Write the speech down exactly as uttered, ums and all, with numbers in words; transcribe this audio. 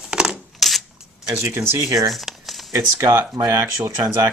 As you can see here, it's got my actual transaction.